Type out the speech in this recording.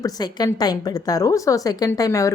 ఇప్పుడు second time పెడతారు. So second time ఎవరు